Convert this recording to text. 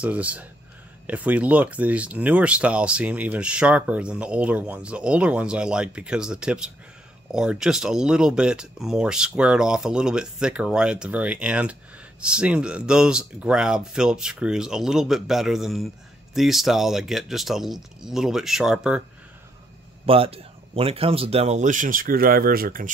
So this, if we look, these newer styles seem even sharper than the older ones. The older ones I like because the tips are just a little bit more squared off, a little bit thicker right at the very end. Seemed those grab Phillips screws a little bit better than these style that get just a little bit sharper. But when it comes to demolition screwdrivers or